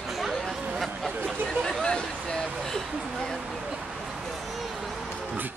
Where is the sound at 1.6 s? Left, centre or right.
Centre.